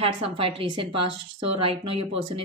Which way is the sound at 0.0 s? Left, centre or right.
Right.